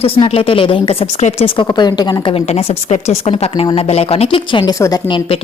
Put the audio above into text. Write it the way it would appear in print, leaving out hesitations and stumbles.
చూసినట్లయితే లేదా ఇంకా సబ్స్క్రైబ్ చేసుకోకపోయి ఉంటే కనుక వెంటనే సబ్స్క్రైబ్ చేసుకుని పక్కనే ఉన్న బెల్ ఐకాన్ని క్లిక్ చేయండి. సో that నేను పెట్టిన